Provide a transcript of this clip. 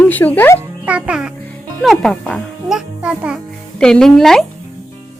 Sugar? Papa. No papa. No papa. Telling lie?